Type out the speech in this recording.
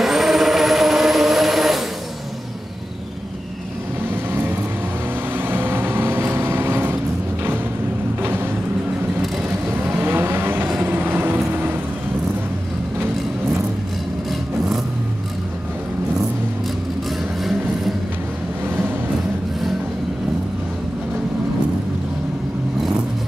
(no speech)